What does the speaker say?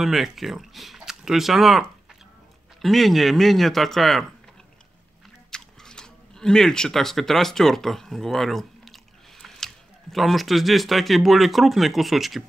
Мягкие. То есть она менее такая, мельче, так сказать, растерта, говорю. Потому что здесь такие более крупные кусочки.